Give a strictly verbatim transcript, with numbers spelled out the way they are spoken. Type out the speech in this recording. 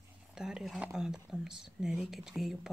Dar yra adatoms, nereikia dviejų.